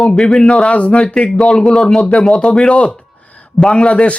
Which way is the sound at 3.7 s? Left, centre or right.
Left.